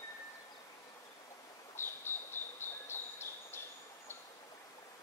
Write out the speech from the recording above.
(no speech)